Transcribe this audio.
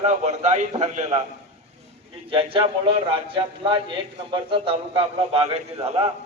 वरदायी ठरलेला की ज्याच्यामुळं राज्यातला एक नंबरचा तालुका आपला बागायती झाला.